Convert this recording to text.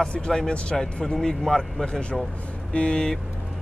Clássicos dá imenso jeito, foi do amigo Marco que me arranjou. E.